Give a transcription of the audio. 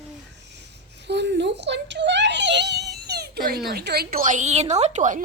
หนูคนช่วยช่วยช่วยช่วยช่วยเนาะช่วย